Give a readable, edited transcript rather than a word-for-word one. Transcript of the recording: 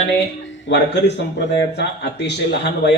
वारकरी संप्रदायाचा अतिशय लहान वयात.